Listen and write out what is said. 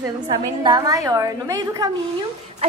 Vocês não sabem da maior. No meio do caminho, a